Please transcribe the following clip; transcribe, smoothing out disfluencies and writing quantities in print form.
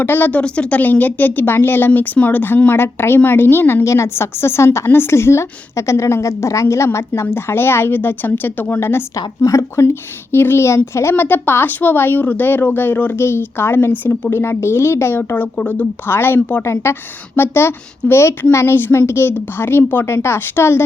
ಹೋಟೆಲ್ಲ ತೋರಿಸ್ತಿರ್ತಾರಲ್ಲ, ಹಿಂಗೆ ಎತ್ತಿ ಎತ್ತಿ ಬಾಣಲೆ ಎಲ್ಲ ಮಿಕ್ಸ್ ಮಾಡೋದು, ಹಂಗೆ ಮಾಡೋಕೆ ಟ್ರೈ ಮಾಡೀನಿ. ನನಗೇನು ಅದು ಸಕ್ಸಸ್ ಅಂತ ಅನ್ನಿಸ್ಲಿಲ್ಲ, ಯಾಕಂದ್ರೆ ನಂಗೆ ಅದು ಬರಂಗಿಲ್ಲ. ಮತ್ತು ನಮ್ದು ಹಳೆಯ ಆಯುಧ ಚಮಚ ತೊಗೊಂಡನ ಸ್ಟಾರ್ಟ್ ಮಾಡ್ಕೊಂಡು ಇರಲಿ ಅಂಥೇಳಿ. ಮತ್ತು ಪಾರ್ಶ್ವವಾಯು ಹೃದಯ ರೋಗ ಇರೋರಿಗೆ ಈ ಕಾಳು ಮೆಣಸಿನ ಪುಡಿನ ಡೈಲಿ ಡಯಟ್ ಒಳಗೆ ಕೊಡೋದು ಭಾಳ ಇಂಪಾರ್ಟೆಂಟ. ಮತ್ತು ವೇಟ್ ಮ್ಯಾನೇಜ್ಮೆಂಟ್ಗೆ ಇದು ಭಾರಿ ಇಂಪಾರ್ಟೆಂಟ. ಅಷ್ಟೇ ಅಲ್ದೆ.